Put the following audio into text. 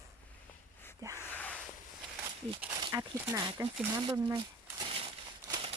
จ้ะ อีกอาทิตย์หน้าจั่งสิมาเบิ่งใหม่